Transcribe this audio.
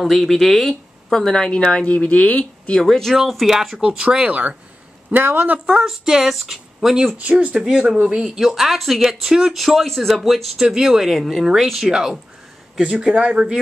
DVD from the 99 DVD, the original theatrical trailer. Now on the first disc, when you choose to view the movie, you'll actually get two choices of which to view it in ratio. Because you could either view